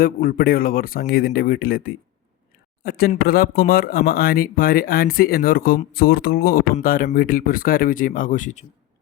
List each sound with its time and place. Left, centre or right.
0.0 s speech: left